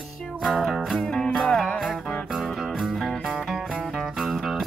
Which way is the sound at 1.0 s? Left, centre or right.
Centre.